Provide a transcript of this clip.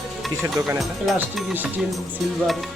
কিসের দোকান এটা? Plastic, steel, silver.